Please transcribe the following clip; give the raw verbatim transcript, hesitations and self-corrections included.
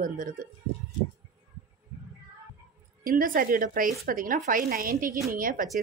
வந்துடுது. இந்த சாரியோட ப்ரைஸ் பார்த்தீங்கன்னா ஃபைவ் நைன்ட்டிக்கு நீங்கள் பர்ச்சேஸ்.